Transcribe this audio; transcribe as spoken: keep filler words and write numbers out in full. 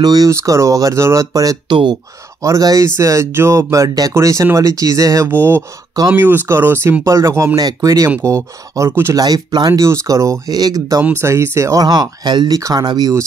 Use करो अगर ज़रूरत पड़े तो। और गाइस जो डेकोरेशन वाली चीज़ें हैं वो कम यूज़ करो, सिंपल रखो अपने एक्वेरियम को, और कुछ live plant use करो एकदम सही से। और हाँ, हेल्दी खाना भी यूज़।